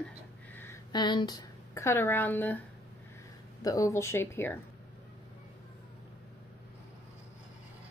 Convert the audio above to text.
And cut around the oval shape here.